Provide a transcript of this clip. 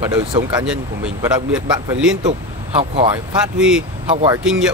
Và đời sống cá nhân của mình. Và đặc biệt bạn phải liên tục học hỏi, phát huy, học hỏi kinh nghiệm.